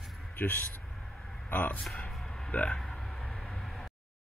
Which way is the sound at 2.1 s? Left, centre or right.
Centre.